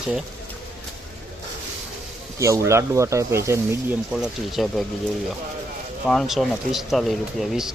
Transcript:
છે. ત્યાં આવું લાડવા ટાઈપે છે, મીડિયમ ક્વોલિટી છે ભેગી, જોઈ લો. 545 રૂપિયા 20.